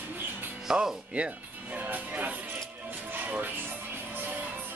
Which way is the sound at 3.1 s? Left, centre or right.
Right.